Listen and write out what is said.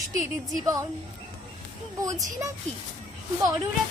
জীবন। বোঝে না কি বড়রা।